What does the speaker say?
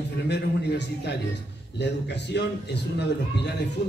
Enfermeros universitarios. La educación es uno de los pilares fundamentales.